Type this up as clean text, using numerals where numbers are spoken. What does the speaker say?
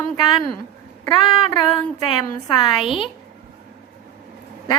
มกัน ร่าเริงแจ่มใส และ